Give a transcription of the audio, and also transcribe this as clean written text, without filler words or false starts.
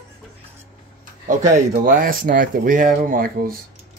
Okay, the last knife that we have at Michael's.